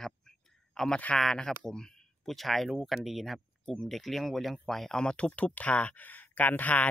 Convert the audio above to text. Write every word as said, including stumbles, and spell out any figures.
ครับ เอามาทานะครับผมผู้ชายรู้กันดีนะครับ กลุ่มเด็กเลี้ยงวัวเลี้ยงควายเอามาทุบๆทา การทา